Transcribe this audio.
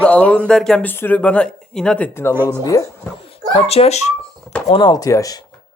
Alalım derken bir sürü bana inat ettin alalım diye. Kaç yaş? 16 yaş.